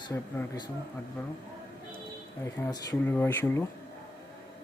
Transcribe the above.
আপনার কিছু 8-12, আর এখানে আছে 16 বাই 16।